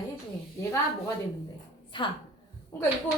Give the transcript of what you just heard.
해중에. 얘가 뭐가 되면 돼? 4. 그러니까 이거.